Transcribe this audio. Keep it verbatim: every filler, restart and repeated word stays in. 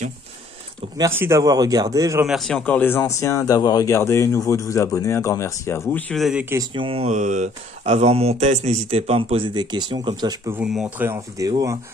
Donc merci d'avoir regardé, je remercie encore les anciens d'avoir regardé, les nouveaux de vous abonner, un grand merci à vous. Si vous avez des questions euh, avant mon test, n'hésitez pas à me poser des questions, comme ça je peux vous le montrer en vidéo, hein.